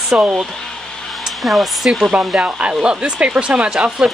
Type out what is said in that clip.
Sold. I was super bummed out. I love this paper so much. I'll flip